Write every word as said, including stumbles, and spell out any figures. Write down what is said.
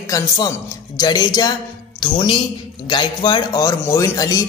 Confirm Jadeja, Dhoni, Gaekwad और मोइन अली।